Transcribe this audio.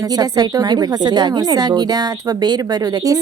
ಗಿಡ ಸತ್ತೋಗಿ ಹೊಸದಾಗಿ ಹೊಸ ಗಿಡ ಅಥವಾ ಬೇರು ಬರುವುದಕ್ಕೆ.